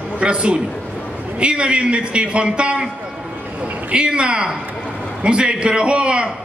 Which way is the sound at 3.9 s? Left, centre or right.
Right.